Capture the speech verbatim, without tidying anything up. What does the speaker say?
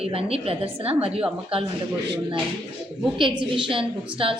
ఇవన్నీ ప్రదర్శన మరియు అమ్మకాలు ఉండబోతూ ఉన్నాయి. Book exhibition, book stalls.